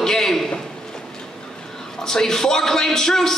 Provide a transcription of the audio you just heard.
Game. I'll tell you four claim truths.